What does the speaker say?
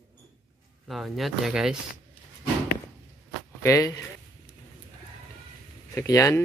Lonyot ya guys. Oke, sekian.